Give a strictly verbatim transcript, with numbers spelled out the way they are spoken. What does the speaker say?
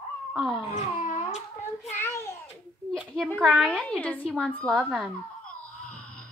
Oh. I'm crying. Yeah, him crying? You just, he wants loving.